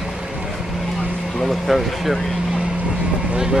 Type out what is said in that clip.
Military ship. All the way.